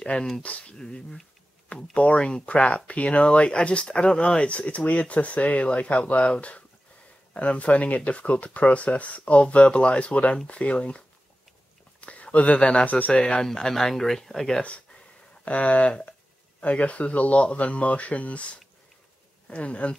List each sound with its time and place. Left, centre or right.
0.0 s speech: centre
12.0 s speech: left
13.2 s speech: centre
14.6 s a sound: left
16.6 s speech: left